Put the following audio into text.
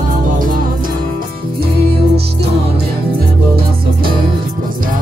Вона і у шторм, як не була собою, і.